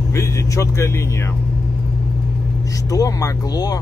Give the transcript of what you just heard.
Видите, четкая линия. Что могло